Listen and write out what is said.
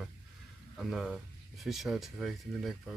En de fiets uitgeveegd in de dekpauze.